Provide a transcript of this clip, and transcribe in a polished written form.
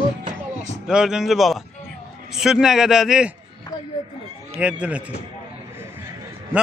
Dördüncü bala. Süd nə qədərdir? 7 litr.